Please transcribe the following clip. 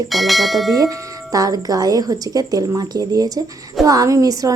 কলা পাতা দিয়ে তার গায়ে হচ্ছে গিয়ে তেল মাখিয়ে দিয়েছে। তো আমি মিশ্রণ।